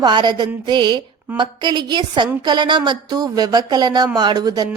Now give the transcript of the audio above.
ಬಾರದಂತೆ ಮಕ್ಕಳಿಗೆ ಸಂಕಲನ ಮತ್ತು ವ್ಯವಕಲನ ಮಾಡುವುದನ್ನು.